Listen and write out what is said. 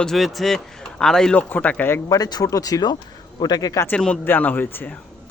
হয়েছে 2.5 লক্ষ টাকা। একবারে ছোট ছিল, ওটাকে কাচের মধ্যে আনা হয়েছে।